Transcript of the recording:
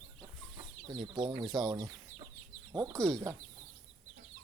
ตัวนี้โป่งมื้อเช้านี่ หกคือกัน